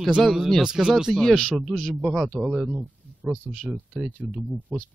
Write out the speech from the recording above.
Ні, сказати є що, дуже багато, але ну просто вже третю добу поспіль.